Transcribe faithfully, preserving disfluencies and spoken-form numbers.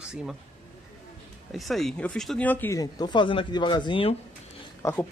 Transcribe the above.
Cima. É isso aí. Eu fiz tudinho aqui, gente. Tô fazendo aqui devagarzinho.